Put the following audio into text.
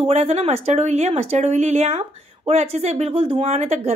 थोड़ा सा ना मस्टर्ड ऑयल लिया, मस्टर्ड ऑयल ही लिया आप, और अच्छे से बिल्कुल धुआं आने तक।